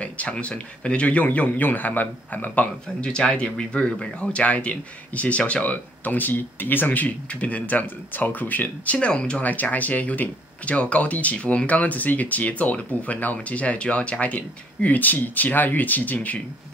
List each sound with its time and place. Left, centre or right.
0.0 s speech: left
3.1 s speech: left
9.4 s speech: left